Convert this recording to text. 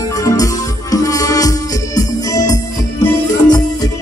(no speech)